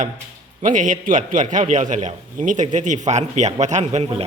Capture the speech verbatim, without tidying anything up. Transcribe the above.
มันก็เฮ็ดจวดจวดข้าวเดียวซะแล้วมีแต่แต่ที่ฝานเปียกว่าท่านเพิ่นพุ่นแหล้ว